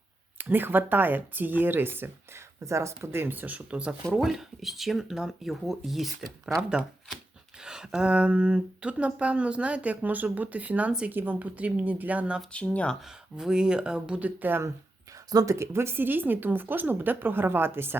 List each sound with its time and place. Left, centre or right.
0.3 s a woman's voice: right
3.1 s a woman's voice: right
3.7 s speech: right
4.2 s speech: centre
6.4 s speech: right
11.1 s speech: right
11.3 s speech: right
12.6 s speech: left
13.0 s speech: centre
14.2 s speech: right
15.6 s a woman's voice: right